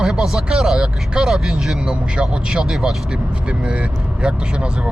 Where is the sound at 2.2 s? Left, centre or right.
Centre.